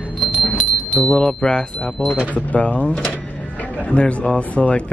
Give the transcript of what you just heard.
The little brass apple, that's a bell. And there's also like